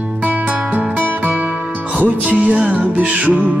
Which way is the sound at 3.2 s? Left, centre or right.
Right.